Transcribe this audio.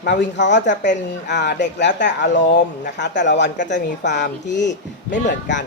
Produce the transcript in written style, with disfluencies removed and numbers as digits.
มาวินเขาก็จะเป็นเด็กแล้วแต่อารมณ์นะคะ แต่ละวันก็จะมีฟาร์มที่ไม่เหมือนกัน